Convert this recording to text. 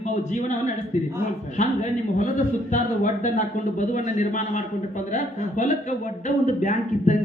ಜೀವನವನ್ನು ನಡೆಸ್ತೀರಿ. ಹಂಗ ನಿಮ್ಮ ಹೊಲದ ಸುತ್ತಾರದ ಒಡ್ಡನ್ನ ಹಾಕೊಂಡು ಬದುವನ್ನ ನಿರ್ಮಾಣ ಮಾಡ್ಕೊಂಡ್ರಪ್ಪ ಅಂದ್ರ ಹೊಲಕ್ಕ ಒಡ್ಡ ಒಂದು ಬ್ಯಾಂಕ್ ಇದ್ದಂಗ.